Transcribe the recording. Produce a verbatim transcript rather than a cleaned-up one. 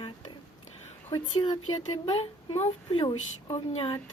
Хотіла б я тебе, мов плющ, обняти.